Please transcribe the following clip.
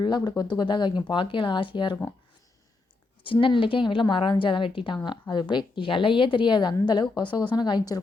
அப்படி கொத்து கொத்தாக காய்க்கும். பார்க்கையில ஆசையாக இருக்கும். சின்ன நெல்லிக்காய் எங்கள் வீட்டில் மரம் இருந்துச்சு, அதான் வெட்டிட்டாங்க. அது அப்படியே இலையே தெரியாது, அந்தளவுக்கு கொச கொசன்னு காய்ச்சிருக்கும்.